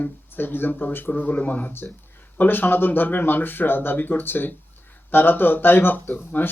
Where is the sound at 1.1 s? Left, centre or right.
Left.